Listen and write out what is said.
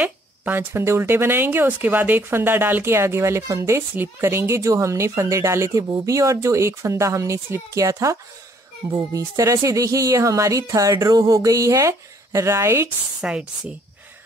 5 फंदे उल्टे बनाएंगे, उसके बाद एक फंदा डाल के आगे वाले फंदे स्लिप करेंगे, जो हमने फंदे डाले थे वो भी और जो एक फंदा हमने स्लिप किया था वो भी। इस तरह से देखिए ये हमारी थर्ड रो हो गई है राइट साइड से।